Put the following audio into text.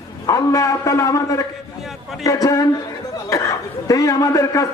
আল্লাহ তাআলা আমাদেরকে দুনিয়ায় পাঠিয়েছেন, তিনি আমাদের কাছ।